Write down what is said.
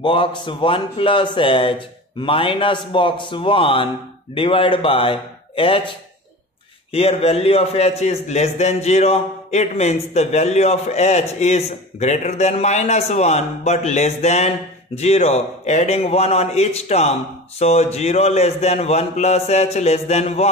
Box 1 plus h minus box 1 divided by h. Here value of h is less than 0. It means the value of h is greater than minus 1 but less than 0. Adding 1 on each term, so 0 less than 1 plus h less than 1.